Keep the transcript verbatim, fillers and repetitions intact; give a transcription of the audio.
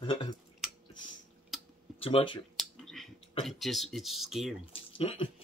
Too much? It just, it's scary.